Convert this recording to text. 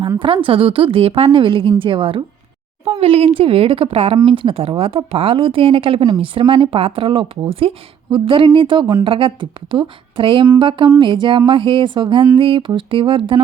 మంత్రం చదువుతూ దీపాన్ని వెలిగించేవారు. దీపం వెలిగించి వేడుక ప్రారంభించిన తరువాత పాలు తేనె కలిపిన మిశ్రమాన్ని పాత్రలో పోసి ఉద్ధరిణితో గుండ్రగా తిప్పుతూ త్రయంబకం యజామహే సుగంధి పుష్టివర్ధనం.